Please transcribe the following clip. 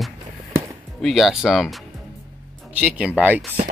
We got some chicken bites.